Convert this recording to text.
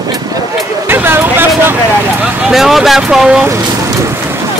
Me ho bɛfɔ wo.